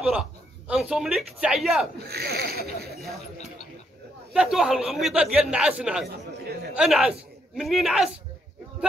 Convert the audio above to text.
نصوم ليك 9 أيام. دات واحد الغميضه ديال النعاس، نعس انعس مني نعس.